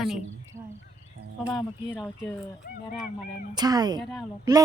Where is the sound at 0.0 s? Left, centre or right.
Centre.